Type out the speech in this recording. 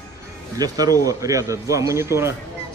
Для второго ряда два монитора.